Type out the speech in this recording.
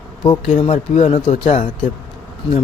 પોકીને મારે પીવાનો હતો ચા તે.